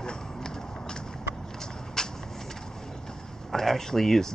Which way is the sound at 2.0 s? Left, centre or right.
Centre.